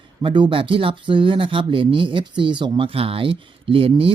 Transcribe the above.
มาดูแบบที่รับซื้อนะครับ เหรียญนี้ FC ส่งมาขาย เหรียญนี้